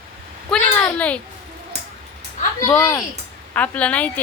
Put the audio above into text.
कोणी मारलंय? बॉल आपलं नाही ते.